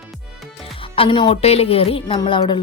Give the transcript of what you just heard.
അങ്ങനെ ഓട്ടോയിൽ കയറി നമ്മളവിടെ.